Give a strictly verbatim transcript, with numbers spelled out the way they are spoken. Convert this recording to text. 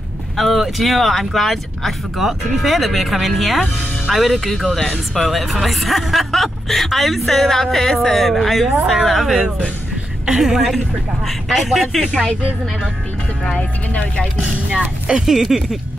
Oh, do you know what? I'm glad I forgot, to be fair, that we were coming here. I would have Googled it and spoiled it for myself. I'm so that person. I'm so that person. I'm glad you forgot. I love surprises and I love being surprised, even though it drives me nuts.